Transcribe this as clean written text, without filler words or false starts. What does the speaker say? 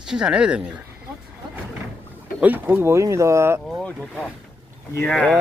칭찬해야 됩니다. 어이, 고기 보입니다. 어, 좋다. 이야.